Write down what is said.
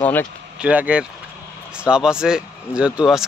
অনেক ট্রাকের চাপ আছে, যেহেতু আজকে।